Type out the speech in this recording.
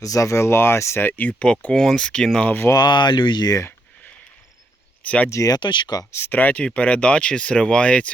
Завелася і по-конськи навалює. Ця діточка з третьої передачі сривається.